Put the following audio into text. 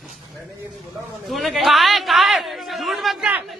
मैंने ये नहीं बोला। तूने कहा है, झूठ मत कह।